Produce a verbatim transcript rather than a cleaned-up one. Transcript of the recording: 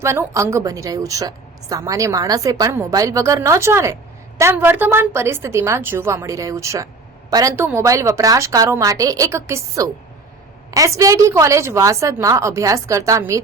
મહત્વનું અંગ બની રહ્યું છે. સામાન્ય માણસે પણ મોબાઈલ વગર ન ચાલે તેમ વર્તમાન પરિસ્થિતિમાં જોવા મળી રહ્યું છે. પરંતુ મોબાઈલ વપરાશકારો માટે એક કિસ્સો. એસવીઆઈટી કોલેજ વાસદમાં અભ્યાસ કરતા મિત.